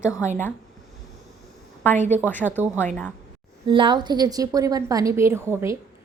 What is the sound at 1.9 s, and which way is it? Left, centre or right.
Speech, right.